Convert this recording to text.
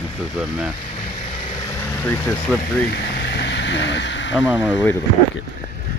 This is a mess. Streets are slippery. Anyways, I'm on my way to the market.